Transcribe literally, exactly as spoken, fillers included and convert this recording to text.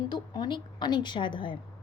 কিন্তু অনেক অনেক স্বাদ হয়।